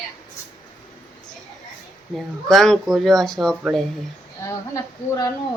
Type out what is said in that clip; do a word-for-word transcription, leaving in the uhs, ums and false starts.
ને કંકુ જો આ સોપડે છે. હે ને, કુરા નો.